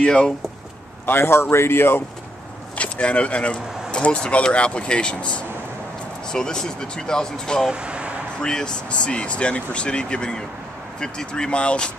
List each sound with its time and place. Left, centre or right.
0.0 s speech: centre
1.0 s a man's voice: left
2.7 s speech: left
7.7 s speech: right
8.4 s speech: centre